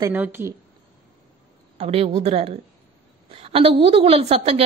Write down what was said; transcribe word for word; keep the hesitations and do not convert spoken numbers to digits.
நோக்கி அப்படியே ஊதுறாரு. அந்த ஊதுகுழல் சத்தம்.